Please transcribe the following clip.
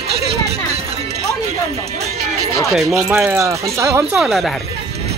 ኦኬ፣ እሞ ማይ ከምፃ ወላ ዳሕሪ?